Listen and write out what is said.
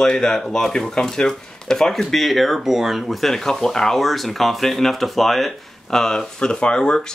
That a lot of people come to. If I could be airborne within a couple hours and confident enough to fly it for the fireworks,